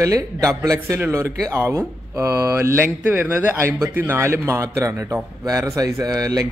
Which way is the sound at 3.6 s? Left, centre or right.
Right.